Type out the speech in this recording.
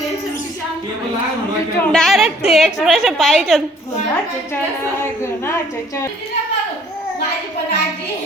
Direct ते expression पाहिजे. माझी पण आजी.